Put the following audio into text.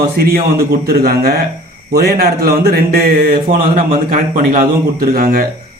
சிரியும் வந்து கொடுத்துருக்காங்க. ஒரே நேரத்தில் வந்து ரெண்டு ஃபோனை வந்து நம்ம வந்து கனெக்ட் பண்ணிக்கலாம், அதுவும் கொடுத்துருக்காங்க.